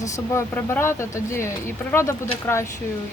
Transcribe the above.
За собою прибирати, тоді і природа буде кращою.